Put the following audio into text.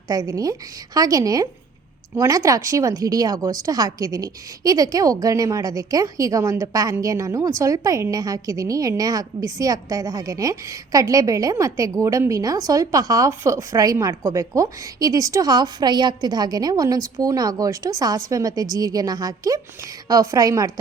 ಇದ್ದೀನಿ. ಹಾಗೆಯೇ ಒಣ ದ್ರಾಕ್ಷಿ ಒಂದು ಹಿಡಿ ಆಗುವಷ್ಟು ಹಾಕಿದ್ದೀನಿ. ಇದಕ್ಕೆ ಒಗ್ಗರಣೆ ಮಾಡೋದಕ್ಕೆ ಈಗ ಒಂದು ಪ್ಯಾನ್ಗೆ ನಾನು ಒಂದು ಸ್ವಲ್ಪ ಎಣ್ಣೆ ಹಾಕಿದ್ದೀನಿ. ಎಣ್ಣೆ ಹಾಕಿ ಬಿಸಿ ಆಗ್ತಾಯಿದೆ ಹಾಗೆಯೇ ಕಡಲೆಬೇಳೆ ಮತ್ತು ಗೋಡಂಬಿನ ಸ್ವಲ್ಪ ಹಾಫ್ ಫ್ರೈ ಮಾಡ್ಕೋಬೇಕು. ಇದಿಷ್ಟು ಹಾಫ್ ಫ್ರೈ ಆಗ್ತಿದ್ದ ಹಾಗೆಯೇ ಒಂದೊಂದು ಸ್ಪೂನ್ ಆಗುವಷ್ಟು ಸಾಸಿವೆ ಮತ್ತು ಜೀರಿಗೆನ ಹಾಕಿ ಫ್ರೈ ಮಾಡ್ತಾ.